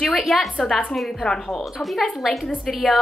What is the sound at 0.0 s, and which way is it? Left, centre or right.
A woman's voice, centre.